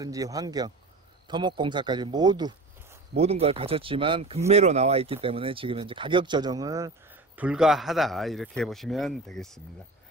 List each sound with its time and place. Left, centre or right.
0.0 s speech: centre